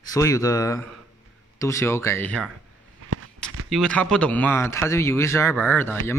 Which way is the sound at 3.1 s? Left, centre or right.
Right.